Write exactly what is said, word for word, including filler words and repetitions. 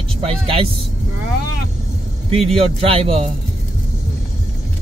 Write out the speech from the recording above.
Price, guys. Video driver.